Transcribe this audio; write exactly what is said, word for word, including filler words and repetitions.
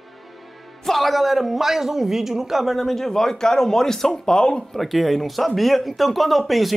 Fala galera, mais um vídeo no Caverna Medieval e cara, eu moro em São Paulo, pra quem aí não sabia. Então quando eu penso em